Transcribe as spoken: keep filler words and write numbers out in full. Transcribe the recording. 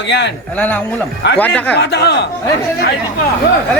Yan. Wala na akong ulam. Kwada ka. Kwada ka. Ay, di pa.